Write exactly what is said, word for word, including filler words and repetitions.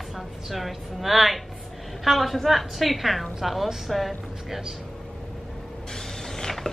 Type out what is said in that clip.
Santa jewellery tonight. How much was that? Two pounds that was, so that's good.